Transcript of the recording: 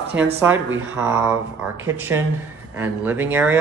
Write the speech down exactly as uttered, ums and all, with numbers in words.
Left-hand side, we have our kitchen and living area.